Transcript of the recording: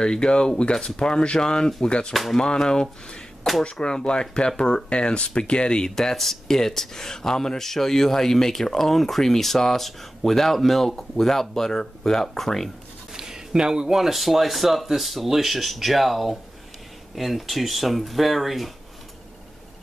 There you go. We got some Parmesan, we got some Romano, coarse ground black pepper, and spaghetti. That's it. I'm going to show you how you make your own creamy sauce without milk, without butter, without cream. Now we want to slice up this delicious jowl into some very